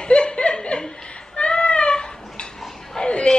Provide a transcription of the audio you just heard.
Ah.